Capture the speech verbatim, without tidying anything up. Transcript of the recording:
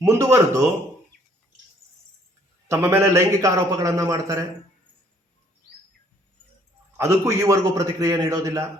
ಮುಂದುವರೆದು ತಮ್ಮ ಮೇಲೆ ಲೈಂಗಿಕ ಆರೋಪಗಳನ್ನು ಮಾಡ್ತಾರೆ. ಅದಕ್ಕೂ ಈವರೆಗೂ ಪ್ರತಿಕ್ರಿಯೆ ನೀಡೋದಿಲ್ಲ.